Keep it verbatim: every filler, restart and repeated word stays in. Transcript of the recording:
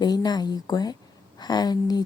လေးနာရီခွဲဟန်နီ။